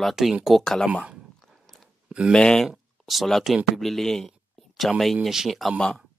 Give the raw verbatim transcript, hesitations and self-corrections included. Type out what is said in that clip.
Salatu in ko kalama, mais salatu in publilen caman y'i ɲɛsin a ma.